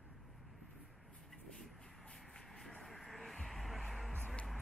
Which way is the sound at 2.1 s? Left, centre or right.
Centre.